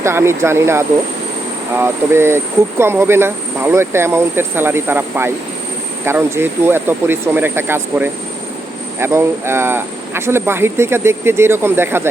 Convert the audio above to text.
আমি জানি না আদৌ, তবে খুব কম হবে না, ভালো একটা অ্যামাউন্টের স্যালারি তারা পায়, কারণ যেহেতু এত পরিশ্রমের একটা কাজ করে। এবং আসলে বাহির থেকে দেখতে যেরকম দেখা যায়।